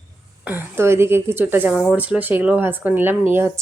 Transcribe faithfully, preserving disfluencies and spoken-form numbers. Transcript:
তো এদিকে কিছুটা জামা কাপড় ছিল, সেগুলোও ভাঁজ করে নিলাম, নিয়ে হচ্ছে।